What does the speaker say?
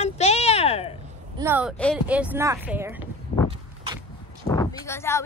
Unfair. No, it is not fair. Because how